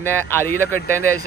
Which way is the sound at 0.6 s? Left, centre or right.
Right.